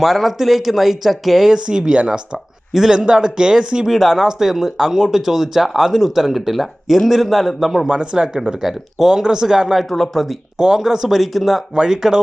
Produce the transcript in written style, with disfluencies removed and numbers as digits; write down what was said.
മരണത്തിലേക്ക് നയിച്ച KSEB അനാസ്ഥ. ഇതിലെന്താണ് KSEBയുടെ അനാസ്ഥ എന്ന് അങ്ങോട്ട് ചോദിച്ചാൽ അതിനുത്തരം കിട്ടില്ല. എന്നിരുന്നാലും നമ്മൾ മനസ്സിലാക്കേണ്ട ഒരു കാര്യം, കോൺഗ്രസ്സുകാരനായിട്ടുള്ള പ്രതി കോൺഗ്രസ് ഭരിക്കുന്ന വഴിക്കടവ്